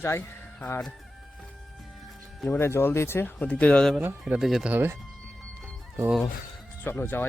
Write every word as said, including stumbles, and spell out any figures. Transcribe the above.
যাই। আর এবারে জল দিয়েছে, ওদিকে যাওয়া যাবে না, এটাতে যেতে হবে। তো চলো যাওয়া।